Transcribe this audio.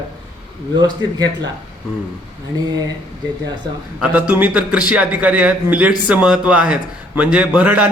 व्यवस्थित घेतला आणि जे जे असं. आता तुम्ही तर कृषी अधिकारी आहेत, मिलेट्सचं महत्व आहेच, म्हणजे भरड.